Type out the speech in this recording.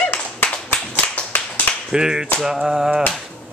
Pizza!